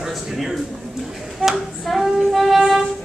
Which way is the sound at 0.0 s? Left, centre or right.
Centre.